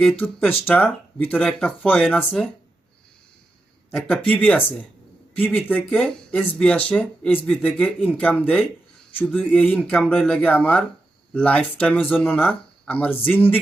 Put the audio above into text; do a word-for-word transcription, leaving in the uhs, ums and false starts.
এই টুথপেস্টটার ভিতরে একটা পয়েন্ট আছে, একটা পিবি আছে। পিবি থেকে এসবি আসে, এসবি থেকে ইনকাম দেয়। শুধু এই ইনকামটাই লাগে আমার লাইফ টাইমের জন্য না, আমার জিন্দিগি।